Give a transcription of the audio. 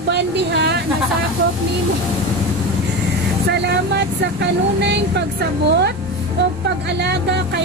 Uban diha nasakop nimo. Salamat sa kanunay pagsabot o pag-alaga kay.